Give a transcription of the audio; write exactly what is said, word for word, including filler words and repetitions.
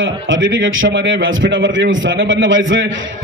अतिथी कक्षामध्ये व्यासपीठावरती येऊन स्थानबद्ध व्हायचंय.